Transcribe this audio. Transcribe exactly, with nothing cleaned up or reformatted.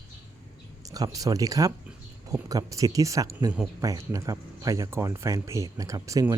ครับสวัสดีครับ พบกับสิทธิศักดิ์หนึ่งหกแปด นะครับ พยากรณ์แฟนเพจนะครับ ซึ่งวัน